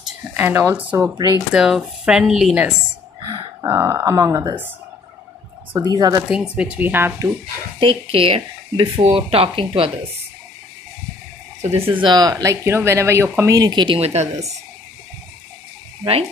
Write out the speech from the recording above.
and also break the friendliness among others. So these are the things which we have to take care before talking to others. So this is like, whenever you're communicating with others, right?